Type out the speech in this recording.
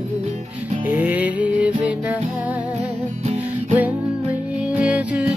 Every night when we're together.